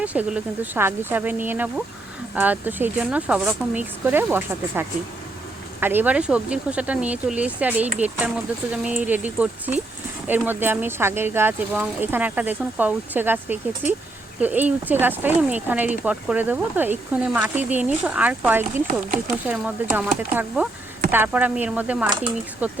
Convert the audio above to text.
সেগুলো কিন্তু শাক হিসাবে নিয়ে নেব। তো সেই জন্য সব রকম মিক্স করে বসাতে থাকি। আর এবারে সবজির খোসাটা নিয়ে চলে এসেছি। আর এই বেডটার মধ্যে তো আমি রেডি করছি, এর মধ্যে আমি শাকের গাছ এবং এখানে একটা দেখুন উচ্ছে গাছ রেখেছি। তো এই উচ্ছে গাছটাই আমি এখানে রিপোর্ট করে দেবো। তো এক্ষুনি মাটি দিইনি, তো আর কয়েকদিন সবজি খোসার মধ্যে জমাতে থাকবো, তারপর আমি এর মধ্যে মাটি মিক্স করতে।